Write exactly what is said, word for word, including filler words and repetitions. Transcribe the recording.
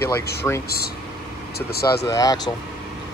It like shrinks to the size of the axle.